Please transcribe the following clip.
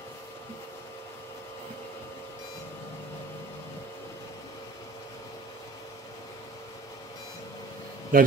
Ja,